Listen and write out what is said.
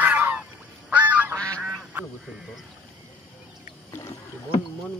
Gusto ko. Mon.